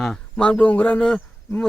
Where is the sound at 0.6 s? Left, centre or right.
Centre.